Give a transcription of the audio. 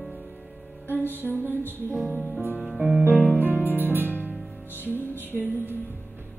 暗香满纸，清泉。